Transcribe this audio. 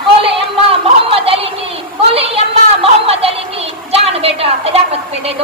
बोले अम्मा मोहम्मद अली की, बोले अम्मा मोहम्मद अली की, जान बेटा खिलाफत पे दे दो।